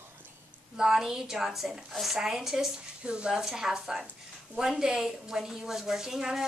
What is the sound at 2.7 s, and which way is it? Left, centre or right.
A woman's voice, centre.